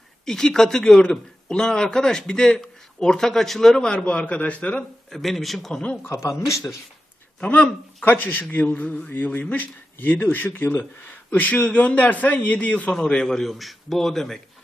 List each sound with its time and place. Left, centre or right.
0.3 s a man's voice: centre
5.0 s a man's voice: centre
7.4 s a man's voice: centre